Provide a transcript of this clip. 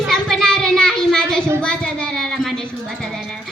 संपणार नाही माझ्या शुभाचा दरारा, माझ्या शुभाचा दरारा.